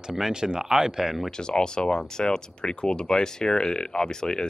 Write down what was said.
To mention the iPen, which is also on sale. It's a pretty cool device here. It obviously is